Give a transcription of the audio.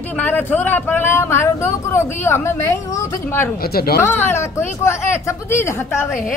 मारा छोरा परणा, मारो डोकरो गयो, हमें मैं ही उठ ज मारूं। अच्छा, मारा कोई को ए सब्जी हटावे है।